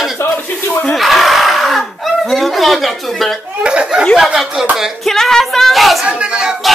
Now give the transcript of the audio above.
You know I got your back. You know I got your back. Can I have some?